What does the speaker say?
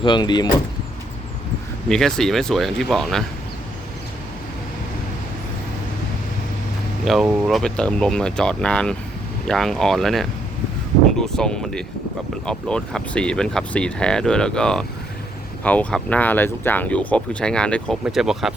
เครื่องดีหมด มีแค่สีไม่สวยอย่างที่บอกนะ เรารถไปเติมลมหน่อยจอดนานยางอ่อนแล้วเนี่ย คุณดูทรงมันดิแบบเป็นออฟโรดขับสี่เป็นขับสี่แท้ด้วยแล้วก็ เพลาขับหน้าอะไรทุกอย่างอยู่ครบคือใช้งานได้ครบไม่ใช่บอกขับ